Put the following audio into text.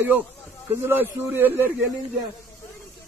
Yok. Kızılay Suriyeliler gelince.